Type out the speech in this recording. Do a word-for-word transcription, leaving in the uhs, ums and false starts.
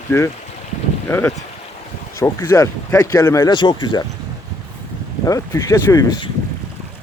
Evet. Çok güzel. Tek kelimeyle çok güzel. Evet, Püşke köyümüz.